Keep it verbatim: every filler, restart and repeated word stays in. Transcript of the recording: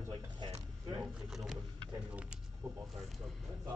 Like ten, you know, they can open ten-year-old football cards. So. That's